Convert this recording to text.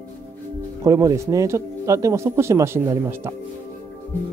これもですね、ちょっと、でも少しマシになりました。